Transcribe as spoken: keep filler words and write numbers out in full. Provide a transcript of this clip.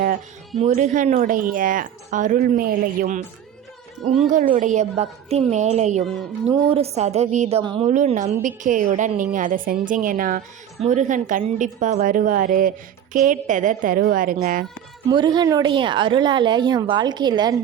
முருகனுடைய அருள் மேலையும் உங்களுடைய பக்தி மேலையும் நூறு சதவீதம் முழு நம்பிக்கையுடன் நீங்கள் அதை செஞ்சீங்கன்னா முருகன் கண்டிப்பாக வருவார், கேட்டதை தருவாருங்க. முருகனுடைய அருளால் என் வாழ்க்கையில்.